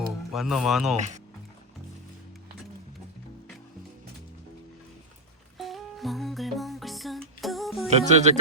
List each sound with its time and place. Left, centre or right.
0.3 s speech: centre
0.9 s speech: right
5.5 s music: centre
7.9 s speech: right